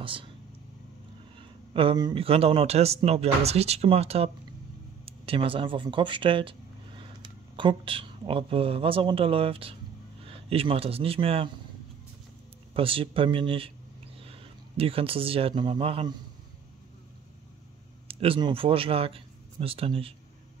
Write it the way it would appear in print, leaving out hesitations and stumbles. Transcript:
Ihr könnt auch noch testen, ob ihr alles richtig gemacht habt, indem ihr es einfach auf den Kopf stellt. Guckt, ob Wasser runterläuft. Ich mache das nicht mehr. Passiert bei mir nicht. Ihr könnt es zur Sicherheit nochmal machen. Ist nur ein Vorschlag, müsst ihr nicht.